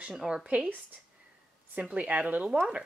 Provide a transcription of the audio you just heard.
Or paste, simply add a little water.